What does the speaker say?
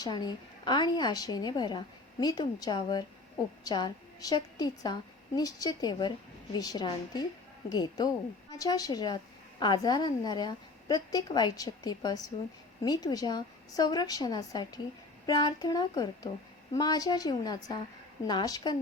आणि आशेने भरा. मी तुमच्यावर उपचार शक्तीचा निश्चितेवर विश्रांती घेतो. माझ्या शरीरात आजार आणणाऱ्या प्रत्येक वाईट शक्तीपासून मी तुझ्या संरक्षणासाठी प्रार्थना करतो. माझ्या जीवनाचा नाश.